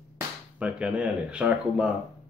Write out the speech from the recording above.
Păcănele. Și acum.